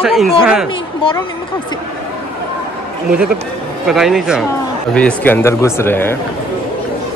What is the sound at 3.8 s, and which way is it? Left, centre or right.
Speech, centre.